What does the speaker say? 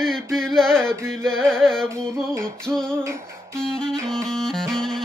Bile bile unuttun.